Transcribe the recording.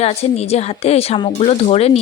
আছে নিজে হাতে এই শামুকগুলো ধরে।